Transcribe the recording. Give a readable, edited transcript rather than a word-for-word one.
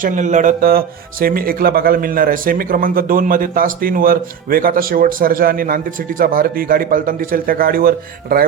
लढत सेमी 1ला बघायला मिळणार आहे. सेमी क्रमांक 2मध्ये तास 3वर वेगाचा शेवट सर्जा आणि नांदेड सिटीचा भारत ही गाडी पलताना दिसेल. त्या गाडीवर ड्रायव्हर.